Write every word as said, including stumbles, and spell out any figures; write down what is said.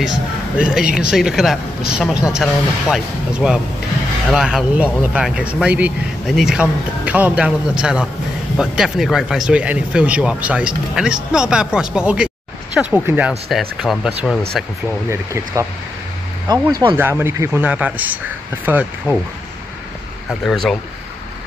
As you can see, look at that. There's so much Nutella on the plate as well. And I had a lot on the pancakes. So maybe they need to come calm down on the Nutella. But definitely a great place to eat, and it fills you up. So it's, and it's not a bad price, but I'll get... Just walking downstairs to Columbus, we're on the second floor near the kids club. I always wonder how many people know about this, the third pool at the resort.